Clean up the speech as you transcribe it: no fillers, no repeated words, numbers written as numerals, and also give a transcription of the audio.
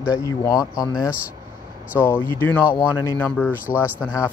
that you want on this. So you do not want any numbers less than half.